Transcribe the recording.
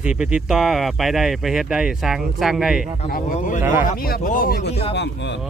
สิไปติดต่อไปได้ ไปเฮ็ดได้ สั่งได้ ครับผม มีครับ เบอร์โทร มีเบอร์โทรพร้อม เออ